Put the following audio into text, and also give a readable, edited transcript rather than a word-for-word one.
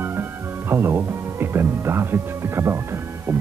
Hallo, ik ben David de Kabouter. Om